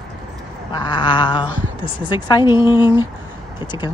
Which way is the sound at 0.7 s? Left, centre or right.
Centre.